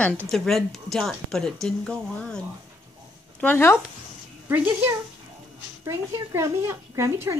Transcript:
The red dot, but it didn't go on. Do you want help? Bring it here. Bring it here, Grammy. Grammy, turn.